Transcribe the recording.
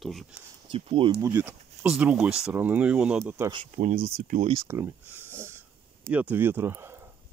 Тоже тепло и будет с другой стороны. Но его надо так, чтобы его не зацепило искрами. И от ветра.